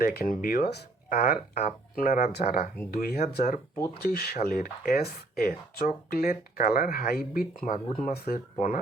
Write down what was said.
দেখেন ভিউয়ার্স, আর আপনারা যারা 2025 সালের SA chocolate colour hybrid মাগুর মাছের পোনা।